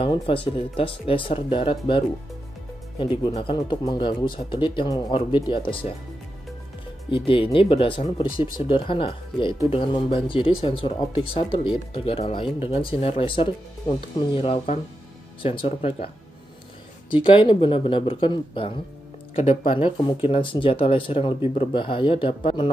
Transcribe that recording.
Membangun fasilitas laser darat baru yang digunakan untuk mengganggu satelit yang mengorbit di atasnya. Ide ini berdasarkan prinsip sederhana, yaitu dengan membanjiri sensor optik satelit negara lain dengan sinar laser untuk menyilaukan sensor mereka. Jika ini benar-benar berkembang, kedepannya kemungkinan senjata laser yang lebih berbahaya dapat.